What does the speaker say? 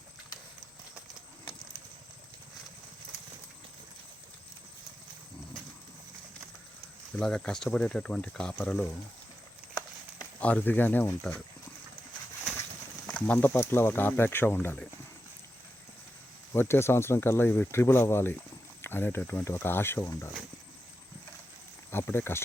ఇలాగ కష్టపడేటటువంటి కాపరులు అరుదుగానే ఉంటారు. మంద పట్ల ఒక ఆపేక్ష ఉండాలి. వచ్చే సంవత్సరం కల్లా ఇవి ట్రిపుల్ అవ్వాలి అనేటటువంటి ఒక ఆశ ఉండాలి. అప్పుడే కష్టం.